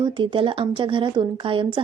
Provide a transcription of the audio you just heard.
होती त्याला आमच्या घरातून कायमचं.